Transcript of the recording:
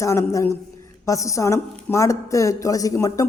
சாணம் தாங்க. பசு சாணம் மாடத்து துளசிக்கு மட்டும்.